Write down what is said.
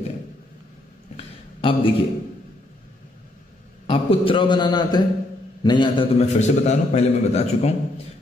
अब देखिए, आपको त्र बनाना आता है, नहीं आता तो मैं फिर से बता रहा हूं, पहले मैं बता चुका हूं।